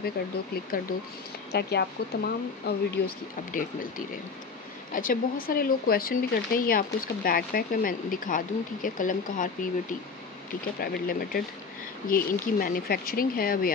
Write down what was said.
पे कर दो, क्लिक कर दो, ताकि आपको तमाम वीडियोस की अपडेट मिलती रहे। अच्छा, बहुत सारे लोग क्वेश्चन भी करते हैं, ये आपको इसका बैक पैक में मैं दिखा दूँ, ठीक है। कलमकार PVT, ठीक है, प्राइवेट लिमिटेड, ये इनकी मैन्युफैक्चरिंग है। अभी।